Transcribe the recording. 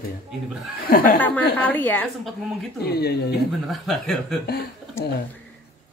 Ini beneran. Pertama kali ya. Saya sempat ngomong gitu. Iya. Ini beneran.